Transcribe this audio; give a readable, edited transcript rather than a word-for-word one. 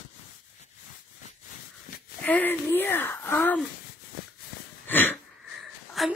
And yeah, I'm